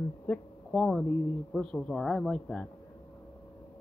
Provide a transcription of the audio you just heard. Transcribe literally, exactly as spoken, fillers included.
Thick quality these bristles are. I like that.